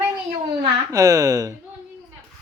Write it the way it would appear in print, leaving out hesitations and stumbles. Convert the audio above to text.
ไม่มียุงนะ เออ